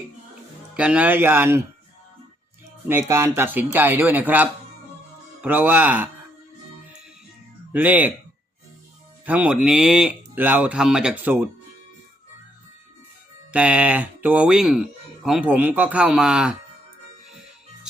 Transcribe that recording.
จารณญาณ ในการตัดสินใจด้วยนะครับ เพราะว่า เลข ทั้งหมดนี้เราทำมาจากสูตร แต่ตัววิ่งของผมก็เข้ามา